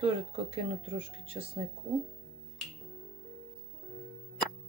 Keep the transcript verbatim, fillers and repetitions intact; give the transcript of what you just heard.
Теж тако кину трошки чеснику.